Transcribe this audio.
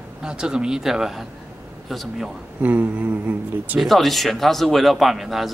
那这个民意代表还有什么用啊？理解。你到底选他是为了罢免他，还是？